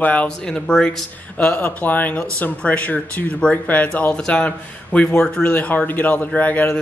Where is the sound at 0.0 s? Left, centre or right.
Centre.